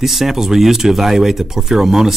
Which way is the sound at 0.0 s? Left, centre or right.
Centre.